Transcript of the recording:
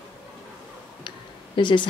This is